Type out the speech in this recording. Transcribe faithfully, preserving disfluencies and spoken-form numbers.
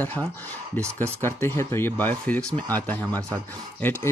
तरह डिस्कस करते हैं। तो ये बायोफिजिक्स में आता है हमारे साथ। इट।